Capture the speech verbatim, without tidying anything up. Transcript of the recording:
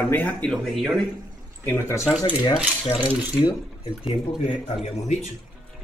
Almeja y los mejillones en nuestra salsa, que ya se ha reducido el tiempo que habíamos dicho.